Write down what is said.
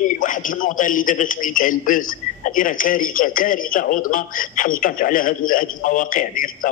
واحد الموضة اللي دابا سميتها ال buzz، هذه راه كارثة، كارثة عظمى سلطات على هاد المواقع ديال.